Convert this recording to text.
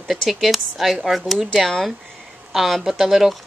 The tickets are glued down, but the little